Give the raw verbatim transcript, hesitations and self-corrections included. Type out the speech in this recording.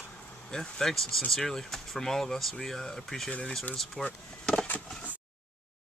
Yeah, thanks, sincerely, from all of us. We uh, appreciate any sort of support.